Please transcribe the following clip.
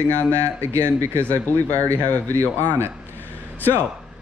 On that again because I believe I already have a video on it. So